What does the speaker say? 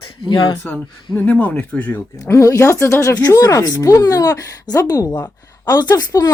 Ні, Оксана, нема в них той жилки. Ну, я це навіть Є вчора отдельні вспомнила, забула. А оце вспомнила.